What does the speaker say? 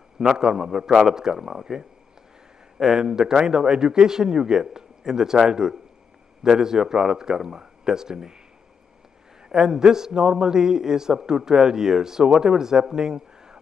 Not karma, but prarabdha karma, okay? And the kind of education you get in the childhood, that is your prarabdha karma, destiny. And this normally is up to 12 years. So whatever is happening